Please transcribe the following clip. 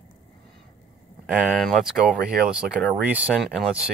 And let's go over here. Let's look at our recent, and let's see.